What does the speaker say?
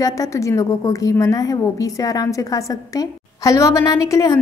जाता है, तो जिन लोगों को घी मना है वो भी इसे आराम से खा सकते हैं। हलवा बनाने के लिए हम।